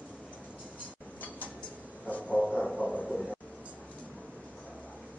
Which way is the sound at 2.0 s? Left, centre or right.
Left.